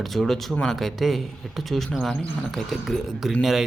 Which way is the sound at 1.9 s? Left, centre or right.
Centre.